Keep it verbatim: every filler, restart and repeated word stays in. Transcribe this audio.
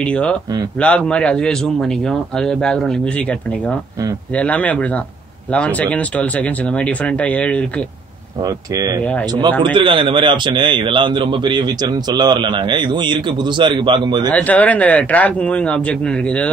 Video ம். Vlog மாதிரி அதுவே ஜூம் பண்ணிக்கும், அதுவே பேக்ரவுண்ட்ல மியூசிக் ஆட் பண்ணிக்கும். ம். இது எல்லாமே அப்படிதான். Eleven seconds, twelve seconds இந்த மாதிரி டிஃப்ரெண்ட்டாக ஏழு இருக்கு. ஓகே, Yeah, இது எல்லாமே- சும்மா கொடுத்துருக்காங்க இந்த மாதிரி ஆப்ஷன். இதெல்லாம் வந்து ரொம்ப பெரிய ஃபீச்சர்னு சொல்ல வரல நாங்க. இதுவும் இருக்கு, புதுசா இருக்கு பார்க்கும்போது. அது தவிர இந்த ட்ராக் மூவிங் ஆப்ஜெக்ட்னு இருக்கு. இது.